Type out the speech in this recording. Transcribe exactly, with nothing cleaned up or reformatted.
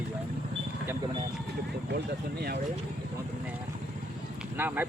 કેમ કે મને એટલું બધું બોલતા તો નહીં આવડે, તો હું તમને નામ.